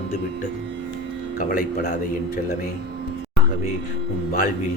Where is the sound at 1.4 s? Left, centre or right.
Left.